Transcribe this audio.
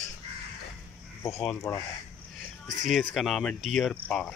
बहुत बड़ा है, इसलिए इसका नाम है डियर पार्क।